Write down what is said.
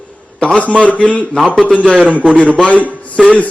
டாஸ்மார்க்கில் 45,000 கோடி ரூபாய் சேல்ஸ்.